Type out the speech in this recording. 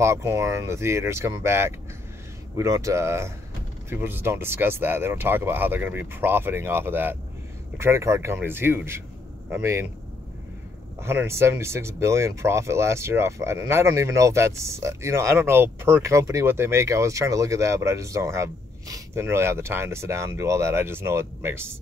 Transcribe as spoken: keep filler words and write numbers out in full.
Popcorn, the theater's coming back. We don't, uh, people just don't discuss that. They don't talk about how they're gonna be profiting off of that. The credit card company is huge. I mean, a hundred seventy-six billion profit last year off, and I don't even know if that's, you know, I don't know per company what they make. I was trying to look at that, but I just don't have, didn't really have the time to sit down and do all that. I just know it makes